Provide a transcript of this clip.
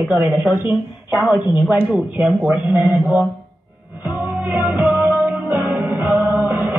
各位的收听，稍后请您关注全国新闻联播。